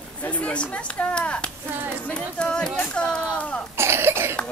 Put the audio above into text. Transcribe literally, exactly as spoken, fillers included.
失礼しました。はい、おめでとう、ありがとう。